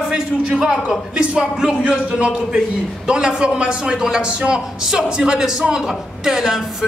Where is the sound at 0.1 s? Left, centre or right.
Centre.